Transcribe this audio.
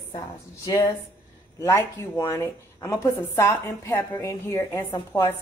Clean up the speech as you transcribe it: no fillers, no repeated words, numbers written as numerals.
Sauce just like you want it. I'm going to put some salt and pepper in here and some parsley.